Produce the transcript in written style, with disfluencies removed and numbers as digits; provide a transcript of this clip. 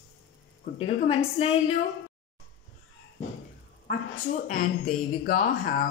കുട്ടികൾക്ക് മനസ്സിലായല്ലോ? Achu and Devika have